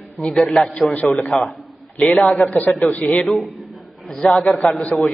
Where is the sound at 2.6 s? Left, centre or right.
Left.